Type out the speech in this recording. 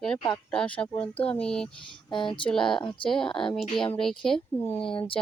পাকটা আসা পর্যন্ত আমি চুলা হচ্ছে মিডিয়াম রেখে।